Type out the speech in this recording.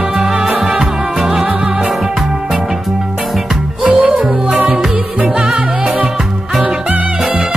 Ooh, I need somebody. I'm